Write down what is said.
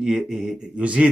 يزيد.